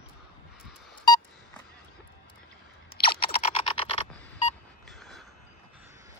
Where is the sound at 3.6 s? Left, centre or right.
Centre.